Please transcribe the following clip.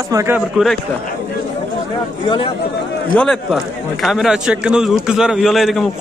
Aka, bir ko'raylik-da. Uyalyapti. Uyalyapti. Kamera ochayotganda o'zi ho'kizlar ham uyalaydigan bo'lib.